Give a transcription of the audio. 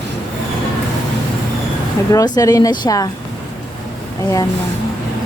Nag-grocery na siya. Ayan na.